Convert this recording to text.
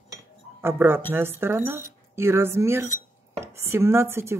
Обратная сторона и размер 17.